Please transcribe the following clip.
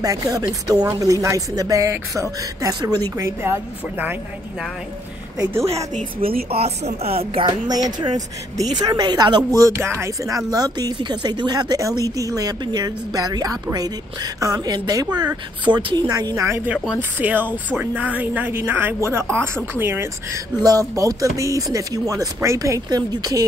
Back up and store them really nice in the bag. So that's a really great value for $9.99. They do have these really awesome garden lanterns. These are made out of wood, guys, and I love these because they do have the LED lamp in there. It's battery operated. And they were $14.99. They're on sale for $9.99. What an awesome clearance. Love both of these, and if you want to spray paint them, you can.